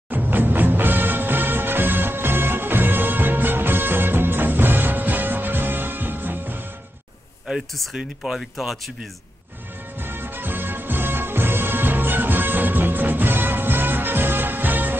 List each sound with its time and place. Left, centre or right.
0.1 s music: right
7.4 s speech: centre
9.9 s music: right